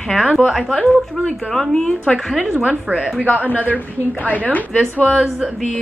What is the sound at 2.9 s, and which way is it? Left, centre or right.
Speech, centre.